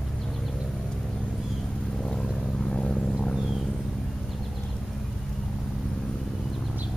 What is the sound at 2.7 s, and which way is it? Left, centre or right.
Vehicle, left.